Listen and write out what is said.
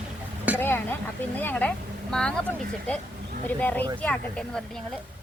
ഇത്രയാണ്. അപ്പൊ ഇന്ന് ഞങ്ങളുടെ മാങ്ങ പൊട്ടിച്ചിട്ട് ഒരു വെറൈറ്റി ആക്കട്ടെ എന്ന് പറഞ്ഞിട്ട് ഞങ്ങൾ.